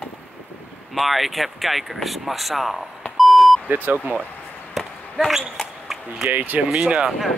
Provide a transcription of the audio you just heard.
Maar ik heb kijkers, massaal. Dit is ook mooi. Nee. Jeetje mina.